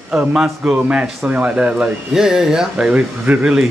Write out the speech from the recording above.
A must-go match, something like that. Like Yeah. Like we really.